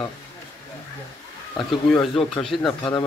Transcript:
Ака гӯё азо кашид на парама.